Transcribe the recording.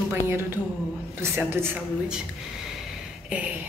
No banheiro do centro de saúde.